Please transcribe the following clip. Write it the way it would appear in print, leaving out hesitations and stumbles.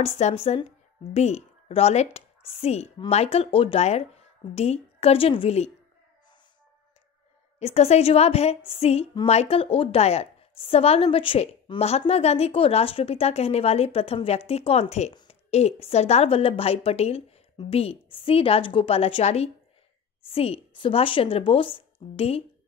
Sampson, B Rowlatt, C Michael O'Dwyer, D Curzon Wyllie. इसका सही जवाब है सी माइकल ओ डायर। सवाल नंबर 6, महात्मा गांधी को राष्ट्रपिता कहने वाले प्रथम व्यक्ति कौन थे? A Sardar Vallabh Bhai Patel, B C Rajagopalachari, C Subhash Chandra Bose, D.